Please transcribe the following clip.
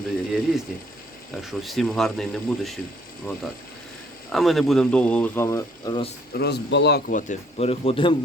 Є різні, так що всім гарний не будеш. І, ну так. А ми не будемо довго з вами розбалакувати. Переходимо.